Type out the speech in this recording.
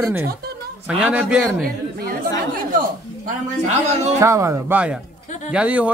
Viernes. Mañana es viernes. Sábado. Sábado, vaya. Ya dijo.